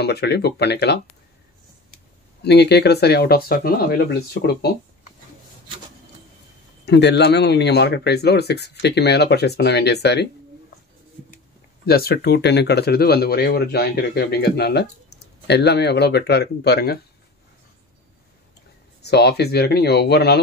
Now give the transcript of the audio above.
Number சொல்லி book பண்ணிக்கலாம். நீங்கள் கேட்குற sorry out of ஸ்டாக்னா available list கொடுப்போம். இது எல்லாமே உங்களுக்கு நீங்கள் மார்க்கெட் ப்ரைஸில் ஒரு 650க்கு மேலே பர்ச்சேஸ் பண்ண வேண்டிய சாரி. ஜஸ்ட் 210 கிடச்சிருது. வந்து ஒரே ஒரு ஜாயிண்ட் இருக்குது அப்படிங்கிறதுனால எல்லாமே எவ்வளோ பெட்டராக இருக்குன்னு பாருங்கள். ஸோ ஆஃபீஸ் வேருக்கு நீங்கள் ஒவ்வொரு நாளும்.